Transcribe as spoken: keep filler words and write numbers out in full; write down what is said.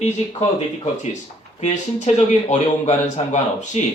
Physical difficulties, 그의 신체적인 어려움과는 상관없이.